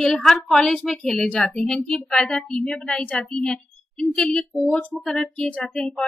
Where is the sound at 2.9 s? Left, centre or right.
Left.